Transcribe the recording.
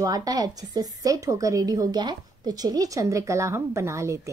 आटा है अच्छे से सेट होकर रेडी हो गया है। तो चलिए चंद्रकला हम बना लेते हैं।